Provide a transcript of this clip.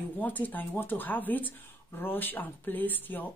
You want it and you want to have it, rush and place your